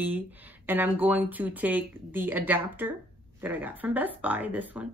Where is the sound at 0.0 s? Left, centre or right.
Centre.